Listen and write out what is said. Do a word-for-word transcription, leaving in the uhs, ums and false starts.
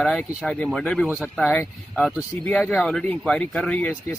रहा है कि शायद ये मर्डर भी हो सकता है। तो सीबीआई जो है ऑलरेडी इंक्वायरी कर रही है इस केस।